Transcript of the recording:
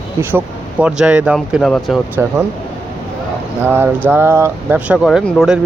কৃষক পর্যায়ে দাম কেনা বেচা হচ্ছে এখন। আর যারা ব্যবসা করেন লোডের।